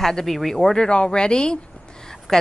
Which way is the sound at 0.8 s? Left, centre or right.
Centre.